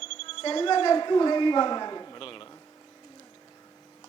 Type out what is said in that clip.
செல்வதற்கு உதவி வாங்கினாங்க.